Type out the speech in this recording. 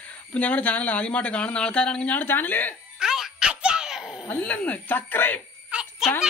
അപ്പം ഞങ്ങളുടെ ചാനൽ ആദ്യമായിട്ട് കാണുന്ന ആൾക്കാരാണെങ്കിൽ ഞങ്ങളുടെ ചാനൽ അല്ലെന്ന് ചക്രയും ചാനൽ.